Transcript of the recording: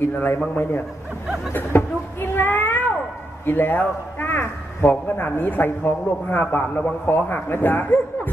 กินอะไรมั่งไหมเนี่ย ลูกกินแล้ว กินแล้ว จ้า ของขนาดนี้ใส่ท้องรวม5 บาทระวังคอหักนะจ๊ะ